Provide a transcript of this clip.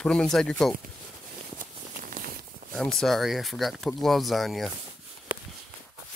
Put them inside your coat. I'm sorry, I forgot to put gloves on you.